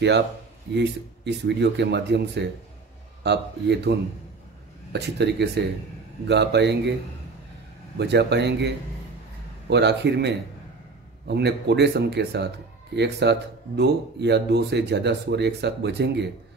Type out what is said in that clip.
कि आप ये इस वीडियो के माध्यम से आप ये धुन अच्छी तरीके से गा पाएंगे, बजा पाएंगे। और आखिर में हमने कोडेसम के साथ एक साथ दो या दो से ज़्यादा स्वर एक साथ बजेंगे।